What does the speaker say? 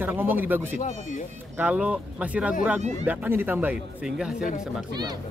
Cara ngomong dibagusin. Kalau masih ragu-ragu, datanya ditambahin sehingga hasilnya bisa maksimal.